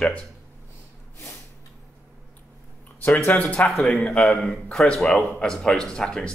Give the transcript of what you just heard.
So in terms of tackling Creswell, as opposed to tackling